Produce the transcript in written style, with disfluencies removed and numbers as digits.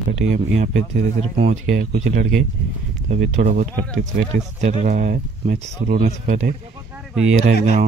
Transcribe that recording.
का टीम यहाँ पे धीरे धीरे पहुँच गया है कुछ लड़के। तो अभी थोड़ा बहुत प्रैक्टिस वैक्टिस चल रहा है मैच शुरू होने से पहले। तो ये रहा ग्राउंड।